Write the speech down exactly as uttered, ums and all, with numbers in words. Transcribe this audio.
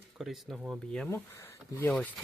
Корисного об'єму. Є ось.